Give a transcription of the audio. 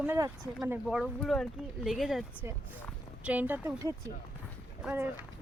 জমে যাচ্ছে, মানে বরফগুলো আর কি লেগে যাচ্ছে। ট্রেনটাতে উঠেছি, এবারে।